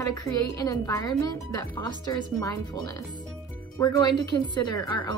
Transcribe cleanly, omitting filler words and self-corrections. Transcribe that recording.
How to create an environment that fosters mindfulness. We're going to consider our